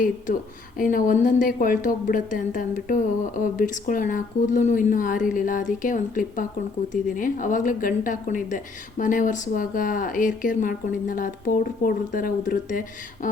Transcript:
ಇತ್ತು. ಇನ್ನು ಒಂದೊಂದೇ ಕೊಳ್ತೋಗ್ಬಿಡುತ್ತೆ ಅಂತ ಅಂದ್ಬಿಟ್ಟು ಬಿಡಿಸ್ಕೊಳ್ಳೋಣ. ಕೂದಲು ಇನ್ನೂ ಆರಿರಲಿಲ್ಲ, ಅದಕ್ಕೆ ಒಂದು ಕ್ಲಿಪ್ ಹಾಕ್ಕೊಂಡು ಕೂತಿದ್ದೀನಿ. ಆವಾಗಲೇ ಗಂಟು ಹಾಕ್ಕೊಂಡಿದ್ದೆ ಮನೆ ಒರೆಸುವಾಗ, ಏರ್ ಕೇರ್ ಮಾಡ್ಕೊಂಡಿದ್ನಲ್ಲ, ಅದು ಪೌಡ್ರ್ ಪೌಡ್ರ್ ಥರ ಉದುರುತ್ತೆ.